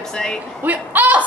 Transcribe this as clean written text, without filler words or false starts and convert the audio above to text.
Website. We